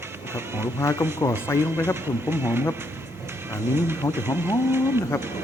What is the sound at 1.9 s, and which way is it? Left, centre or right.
Speech, right.